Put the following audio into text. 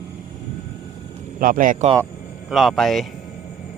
รอบแรกก็ล่อไป